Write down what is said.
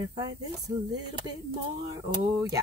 Clarify this a little bit more. Oh yeah.